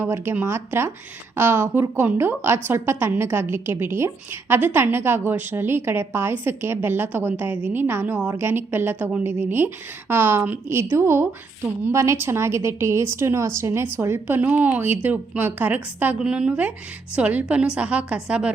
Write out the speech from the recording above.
ಅನ್ನೋವರೆಗೆ ಮಾತ್ರ ಹುರ್ಕೊಂಡು ಅದು ಸ್ವಲ್ಪ ತಣ್ಣಗಾಗಲಿಕ್ಕೆ ಬಿಡಿ. ಅದು ತಣ್ಣಗಾಗುವಷ್ಟರಲ್ಲಿ ಈ ಕಡೆ ಪಾಯಸಕ್ಕೆ ಬೆಲ್ಲ ತೊಗೊತಾ ಇದ್ದೀನಿ. ನಾನು ಆರ್ಗ್ಯಾನಿಕ್ ಬೆಲ್ಲ ತೊಗೊಂಡಿದ್ದೀನಿ. ಇದು ತುಂಬಾ ಚೆನ್ನಾಗಿದೆ, ಟೇಸ್ಟೂ ಅಷ್ಟೇ. ಸ್ವಲ್ಪನೂ ಇದು ಕರಗಿಸ್ದಾಗ್ಲೂ ಸ್ವಲ್ಪನೂ ಸಹ ಕಸ.